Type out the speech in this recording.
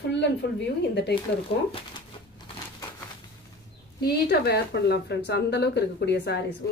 Full and full view இந்த டைப்பில் இருக்கும். நீட்டாக வேர் பண்ணலாம் ஃப்ரெண்ட்ஸ், அந்த அளவுக்கு இருக்கக்கூடிய சாரீஸ்.